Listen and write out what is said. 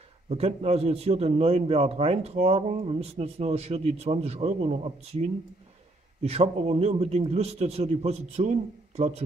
Wir könnten also jetzt hier den neuen Wert reintragen. Wir müssten jetzt nur hier die 20 Euro noch abziehen. Ich habe aber nicht unbedingt Lust, jetzt hier die Position glatt zu